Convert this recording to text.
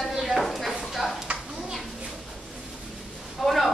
Adjusting my stuff. Oh no.